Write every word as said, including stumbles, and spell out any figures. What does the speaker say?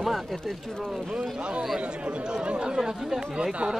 Este es el churro. Y de ahí cobra.